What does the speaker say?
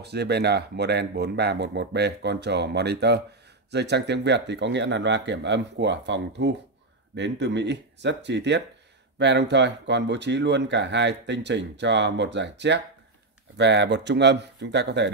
JBL model 4311B Control Monitor. Dịch sang tiếng Việt thì có nghĩa là loa kiểm âm của phòng thu đến từ Mỹ, rất chi tiết. Và đồng thời còn bố trí luôn cả hai tinh chỉnh cho một giải chép và một trung âm. Chúng ta có thể.